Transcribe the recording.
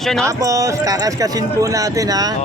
Siya, no? Tapos, kakaskasin po natin ha.